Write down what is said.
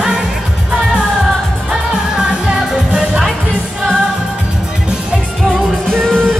I never felt like this, no. Exposed to.